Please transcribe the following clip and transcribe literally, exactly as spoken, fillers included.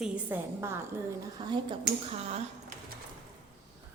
สี่แสน บาทเลยนะคะ ให้กับลูกค้า